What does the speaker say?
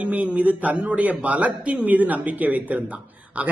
வலிமையின் மீது, தன்னுடைய பலத்தின் மீது நம்பிக்கை வைத்திருந்தான்.